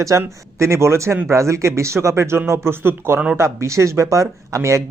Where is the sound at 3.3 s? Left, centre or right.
Right.